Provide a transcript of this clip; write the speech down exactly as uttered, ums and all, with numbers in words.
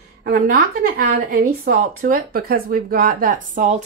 And I'm not gonna add any salt to it because we've got that salt.